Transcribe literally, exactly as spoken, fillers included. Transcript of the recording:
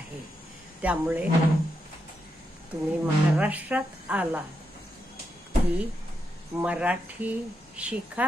आहे. त्यामुळे तुम्ही महाराष्ट्रात आला की मराठी शिका.